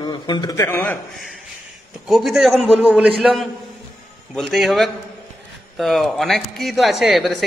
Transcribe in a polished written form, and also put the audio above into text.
ফোনটাতে আমার। তো কবিতা যখন বলবো বলেছিলাম, বলতেই হবে। তো অনেকই তো আছে, এবারে।